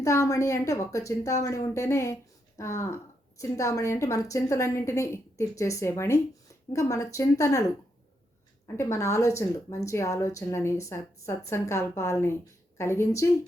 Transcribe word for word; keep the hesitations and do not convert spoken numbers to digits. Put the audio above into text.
చింతామణి అంటే ఒక్క చింతామణి ఉంటేనే, చింతామణి అంటే మన చింతలన్నింటినీ తీర్చేసే మణి. ఇంకా మన చింతనలు అంటే మన ఆలోచనలు, మంచి ఆలోచనలని సత్ సత్సంకల్పాలని కలిగించి.